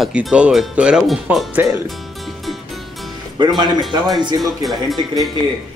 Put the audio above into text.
Aquí todo esto era un hotel. Bueno, Mane, me estaba diciendo que la gente cree que